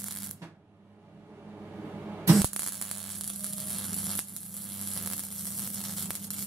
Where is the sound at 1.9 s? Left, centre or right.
Centre.